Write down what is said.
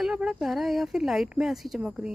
Colour बड़ा प्यारा है या फिर लाइट में ऐसी चमक रही है।